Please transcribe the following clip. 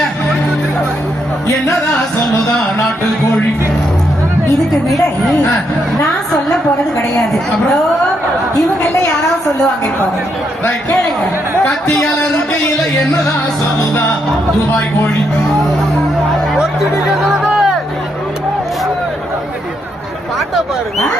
என்னதான் சொல்லுதான் நாட்டு கோழி? இதுக்கு விடை நான் சொல்ல போறது கிடையாது. இவங்க எல்லாம் யாராவது சொல்லுவாங்க இப்போ. ரைட். கேளுங்க. கத்தியால இருக்கையில என்னதான் சொல்லுதான் துபாய் கோழி? ஆ?